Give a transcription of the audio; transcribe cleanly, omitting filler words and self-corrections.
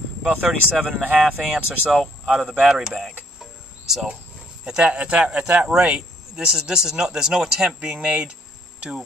About 37.5 amps or so out of the battery bank. So at that rate, there's no attempt being made to